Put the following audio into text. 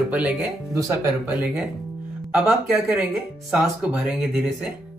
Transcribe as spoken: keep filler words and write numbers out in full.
ऊपर ले गए, दूसरा पैर ऊपर ले गए। अब आप क्या करेंगे, सांस को भरेंगे धीरे से।